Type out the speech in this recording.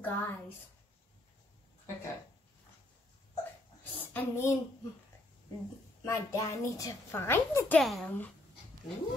Guys. Okay. And me and my dad need to find them. Ooh.